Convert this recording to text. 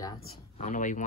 That. I don't know why you want.